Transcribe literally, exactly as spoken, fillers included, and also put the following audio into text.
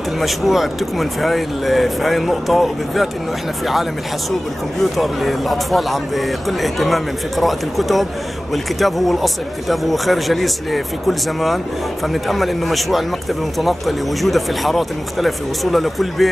المشروع بتكمن في هاي في هاي النقطة، وبالذات انه إحنا في عالم الحاسوب والكمبيوتر اللي الأطفال عم بقل اهتمامهم في قراءة الكتب، والكتاب هو الأصل، الكتاب هو خير جليس في كل زمان. فبنتأمل انه مشروع المكتبة المتنقلة وجودها في الحارات المختلفة، وصولها لكل بيت.